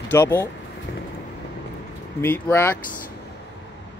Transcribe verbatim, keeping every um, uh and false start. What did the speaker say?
Double meat racks.